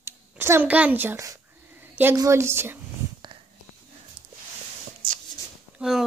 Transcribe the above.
Czy tam Gandalf, jak wolicie. O.